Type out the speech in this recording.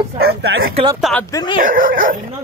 انت عايز الكلاب تعضني؟